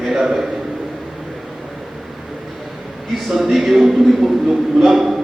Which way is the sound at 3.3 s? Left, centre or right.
Centre.